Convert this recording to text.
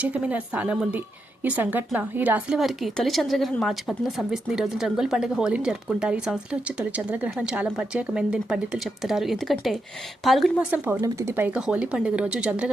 ప్రత్యేకమైన స్థానం ఉంది. ఈ సంఘటన ఈ రాశుల వారికి తొలి చంద్రగ్రహణం మార్చి 10న సంభవిస్తుంది. ఈ రోజున రంగుల పండుగ హోలీని జరుపుకుంటారు. ఈ సంవత్సరంలో వచ్చే తొలి చంద్రగ్రహణం చాలా ప్రత్యేకమైనది పండితులు చెప్తున్నారు. ఎందుకంటే పాల్గొన మాసం పౌర్ణమి తిథి, పైగా హోలీ పండుగ రోజు.